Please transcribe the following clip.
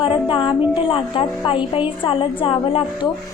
परत 10 मिनटं लागतात, पायी पायी चालत जावं लागतो.